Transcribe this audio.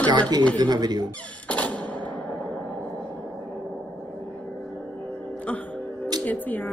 Got kids in her video. Look at Tiana.